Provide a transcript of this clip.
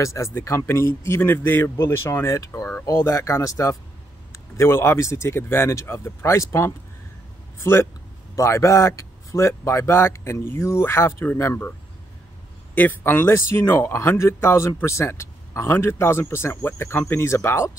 As the company, even if they're bullish on it or all that kind of stuff, they will obviously take advantage of the price pump, flip, buy back, flip, buy back. And you have to remember, unless you know 100,000% what the company's about,